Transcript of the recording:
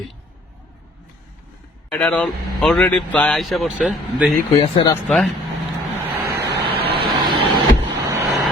Rider already প্রায় আইসা পড়ছে, দেখি কই আছে রাস্তায়।